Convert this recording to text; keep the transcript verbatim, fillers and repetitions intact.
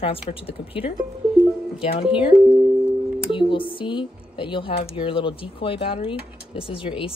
Transfer to the computer. Down here, you will see that you'll have your little decoy battery. This is your A C.